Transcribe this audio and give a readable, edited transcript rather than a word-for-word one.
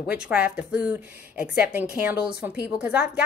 witchcraft, the food, accepting candles from people. Because I